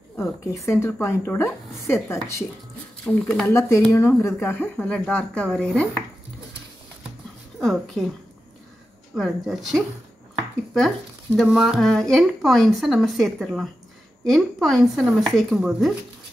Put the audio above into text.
Okay, centre பாயிண்ட்டோட சேர்த்தாச்சு. உங்களுக்கு நல்லா தெரியணுங்கிறதுக்காக நல்லா டார்க்காக வரைகிறேன். ஓகே, வரைஞ்சாச்சு. இப்போ இந்த எண்ட் பாயிண்ட்ஸை நம்ம சேர்த்துடலாம். எண்ட் பாயிண்ட்ஸை நம்ம சேர்க்கும்போது